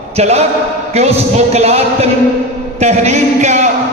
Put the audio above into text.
चला कि उस वकला तहरीक का।